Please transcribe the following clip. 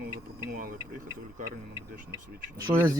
Запропонували приїхати в лікарню на медичне освідчення. Що я